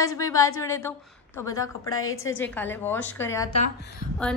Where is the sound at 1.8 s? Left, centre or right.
Left.